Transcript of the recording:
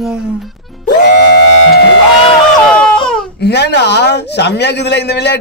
என்னன்னா செம்மையா இருக்குதுல இந்த விளையாட்டு.